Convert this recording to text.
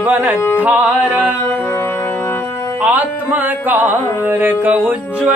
जीवनधार आत्मकारक उज्ज्वल.